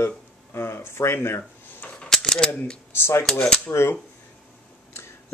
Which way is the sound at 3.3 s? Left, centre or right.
Centre.